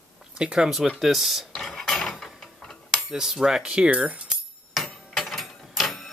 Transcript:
It comes with this rack here.